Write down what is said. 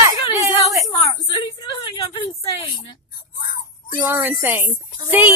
I go to his house tomorrow, so he's gonna think I'm insane. You are insane. See?